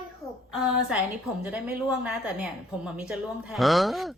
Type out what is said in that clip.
เออใส่อันนี้ผมจะได้ไม่ร่วงนะ แต่เนี่ย ผมหม่ามี้จะร่วงแทน